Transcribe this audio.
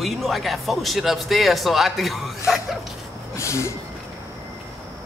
Well, you know I got four shit upstairs, so I think.